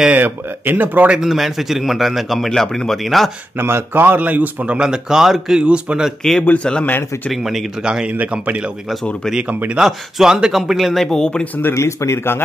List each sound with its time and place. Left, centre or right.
0.1 s speech: right
1.1 s a man's voice: centre
3.5 s a man's voice: right
4.7 s speech: centre
6.6 s speech: centre
7.2 s a man's voice: centre
7.8 s speech: centre
9.8 s a man's voice: centre
11.7 s speech: left